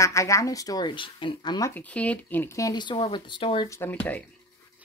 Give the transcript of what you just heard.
I got new storage, and I'm like a kid in a candy store with the storage, let me tell you.